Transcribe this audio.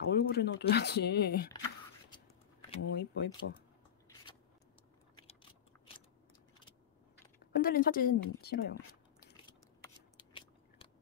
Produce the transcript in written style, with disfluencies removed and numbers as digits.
얼굴을 넣어줘야지. 이뻐 이뻐. 흔들린 사진 싫어요.